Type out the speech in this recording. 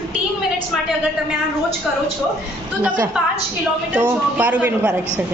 15 minutes માટે અગર તમે આ રોજ કરો છો તો તમે 5 કિલોમીટર તો પારુબેન ઉભા રાખી શકે.